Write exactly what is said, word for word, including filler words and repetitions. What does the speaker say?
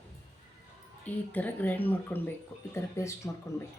ಈ ಥರ ಗ್ರೈಂಡ್ ಮಾಡ್ಕೊಳ್ಬೇಕು, ಈ ಥರ ಪೇಸ್ಟ್ ಮಾಡ್ಕೊಳ್ಬೇಕು.